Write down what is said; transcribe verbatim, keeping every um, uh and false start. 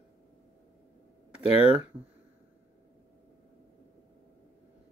There.